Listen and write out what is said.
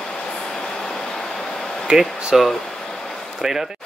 Okay, so try natin.